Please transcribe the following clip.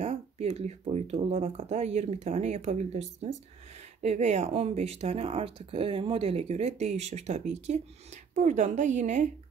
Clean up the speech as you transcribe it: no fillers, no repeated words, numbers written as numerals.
Bir lif boyutu olana kadar 20 tane yapabilirsiniz. Veya 15 tane, artık modele göre değişir tabii ki. Buradan da yine